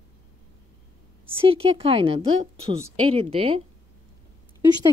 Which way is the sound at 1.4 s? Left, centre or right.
Right.